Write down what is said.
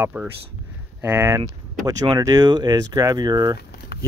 Hoppers. And what you want to do is grab your